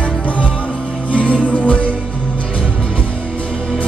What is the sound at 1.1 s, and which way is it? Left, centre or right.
Music, left.